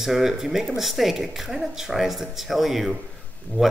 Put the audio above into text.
So if you make a mistake, it kind of tries to tell you what